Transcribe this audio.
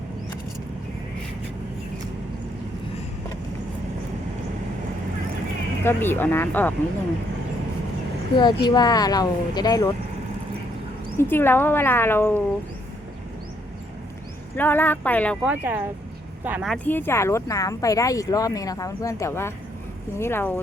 ก็บีบเอาน้ำออกนิดนึง เพื่อที่ว่าเราจะได้ลด จริงๆแล้วเวลาเรา ล่อรากไปเราก็จะสามารถที่จะลดน้ำไปได้อีกรอบนึงนะคะเพื่อนๆแต่ว่าทีนี้เรา